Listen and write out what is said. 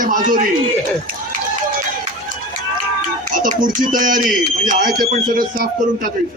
माजोरी. आता पुढची तयारी म्हणजे आहे ते पण सगळं साफ करून टाकायचं.